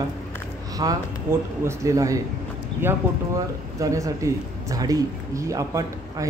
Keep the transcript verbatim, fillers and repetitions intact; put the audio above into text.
हा कोट वसलेला आहे. या कोटवर जाण्यासाठी झाडी ही अफाट आहे.